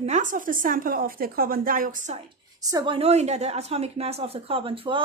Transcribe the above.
Mass of the sample of the carbon dioxide. So by knowing that the atomic mass of the carbon-12